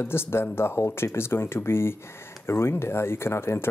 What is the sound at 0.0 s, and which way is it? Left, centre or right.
Speech, left.